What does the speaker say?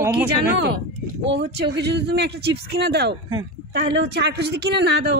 কি জানো, ও হচ্ছে ওকে যদি তুমি একটা চিপস কিনে দাও, তাহলে হচ্ছে আর যদি কিনে না দাও।